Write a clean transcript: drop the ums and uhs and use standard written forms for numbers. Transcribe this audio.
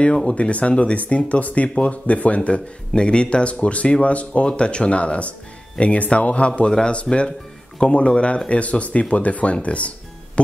Utilizando distintos tipos de fuentes, negritas, cursivas o tachonadas. En esta hoja podrás ver cómo lograr esos tipos de fuentes.